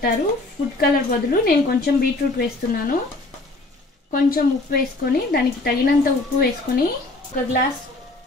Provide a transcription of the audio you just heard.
Food colour బదులు నేను కొంచెం బీట్రూట్ వేస్తున్నాను. కొంచెం ఉప్పు వేసుకొని దానికి తగినంత ఉప్పు వేసుకొని ఒక గ్లాస్.